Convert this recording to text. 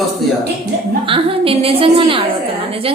వస్తాయా? ఆహా, నేను నిజంగానే అడుగుతున్నా, నిజంగా.